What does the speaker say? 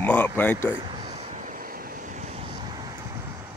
Up, ain't they?